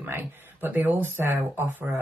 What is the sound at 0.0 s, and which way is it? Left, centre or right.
Speech, right.